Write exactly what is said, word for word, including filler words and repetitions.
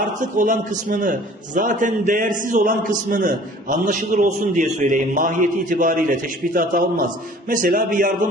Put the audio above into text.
Artık olan kısmını, zaten değersiz olan kısmını anlaşılır olsun diye söyleyeyim. Mahiyeti itibariyle teşbihte hata olmaz. Mesela bir yardım